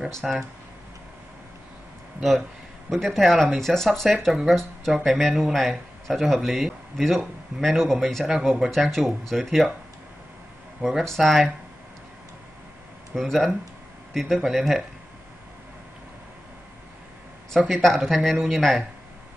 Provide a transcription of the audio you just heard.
Website. Rồi, bước tiếp theo là mình sẽ sắp xếp cho cái menu này sao cho hợp lý. Ví dụ menu của mình sẽ là gồm có trang chủ, giới thiệu, với website, hướng dẫn, tin tức và liên hệ. Sau khi tạo được thanh menu như này.